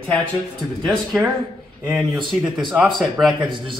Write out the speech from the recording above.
Attach it to the disc here, and you'll see that this offset bracket is designed.